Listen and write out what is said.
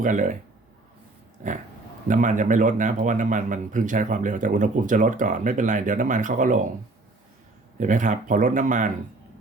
กันเลย อ่ะน้ำมันยังไม่ลดนะ เพราะว่าน้ำมันมันเพิ่งใช้ความเร็วแต่อุณหภูมิจะลดก่อนไม่เป็นไรเดี๋ยวน้ำมันเขาก็ลง เห็นไหมครับ พอลดน้ำมัน